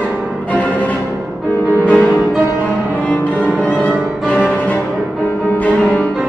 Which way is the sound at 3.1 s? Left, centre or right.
Left.